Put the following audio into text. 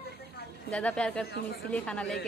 ज़्यादा प्यार करती हूँ इसीलिए खाना लेके।